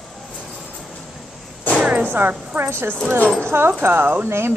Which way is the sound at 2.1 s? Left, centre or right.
Right.